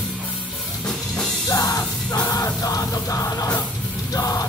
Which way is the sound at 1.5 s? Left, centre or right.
Left.